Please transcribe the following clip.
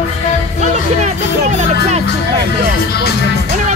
No looking at the plastic bag.